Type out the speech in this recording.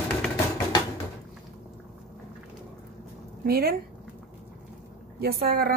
Miren, ya está agarrando.